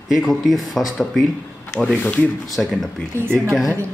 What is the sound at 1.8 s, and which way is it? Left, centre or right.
Speech, centre.